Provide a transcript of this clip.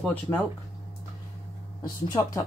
Splodge of milk. There's some chopped up